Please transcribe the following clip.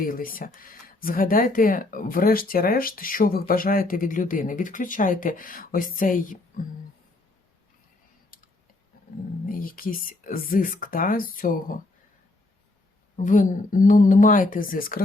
Згадайте, врешті-решт, що ви бажаєте від людини. Відключайте ось цей якийсь зиск, да, з цього. Ви, ну, не маєте зиск.